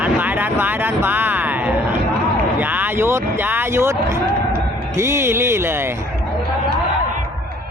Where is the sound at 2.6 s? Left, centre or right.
Right.